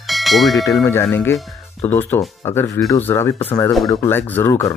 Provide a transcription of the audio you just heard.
वो भी डिटेल में जानेंगे। तो दोस्तों अगर वीडियो ज़रा भी पसंद आए तो वीडियो को लाइक ज़रूर करना।